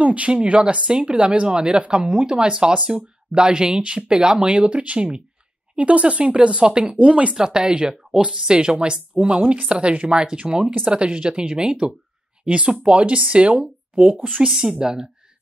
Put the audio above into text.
Um time joga sempre da mesma maneira, fica muito mais fácil da gente pegar a manha do outro time. Então, se a sua empresa só tem uma estratégia, ou seja, uma única estratégia de marketing, uma única estratégia de atendimento, isso pode ser um pouco suicida, né?